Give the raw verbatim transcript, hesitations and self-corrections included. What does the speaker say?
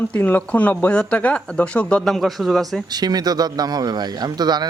তিন লক্ষ নব্বই হাজার টাকা। দর্শক দরদাম করার সুযোগ আছে, সীমিত দরদাম হবে ভাই, আমি তো জানেন।